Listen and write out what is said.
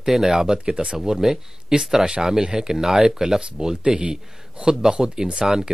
नयाबत के तसव्वुर में इस तरह शामिल हैं कि नायब का लफ्ज़ बोलते ही खुद ब खुद इंसान के।